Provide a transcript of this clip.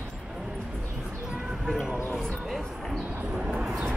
Pero.